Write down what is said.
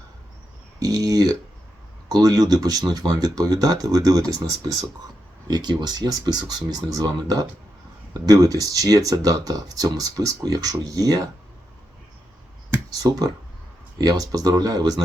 І коли люди почнуть вам відповідати, ви дивитесь на список, який у вас є, список сумісних з вами дат. Дивитесь, чи є ця дата в цьому списку. Якщо є, супер. Я вас поздравляю, ви